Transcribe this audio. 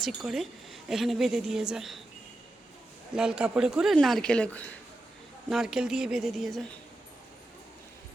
করে এখানে বেঁধে দিয়ে যায়, লাল কাপড়ে করে নারকেল দিয়ে বেঁধে দিয়ে যায়।